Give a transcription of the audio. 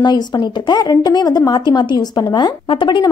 தான் யூஸ் பண்ணிட்டு இருக்கேன். ரெண்டுமே வந்து மாற்றி மாற்றி யூஸ் பண்ணுவேன். மற்றபடி நம்ம